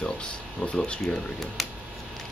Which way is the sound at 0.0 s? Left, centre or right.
Left.